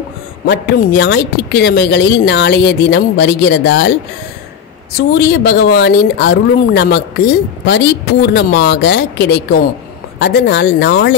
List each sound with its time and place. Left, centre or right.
0.5 s speech: left
4.9 s speech: left